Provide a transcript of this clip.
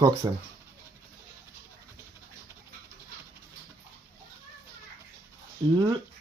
Koksem.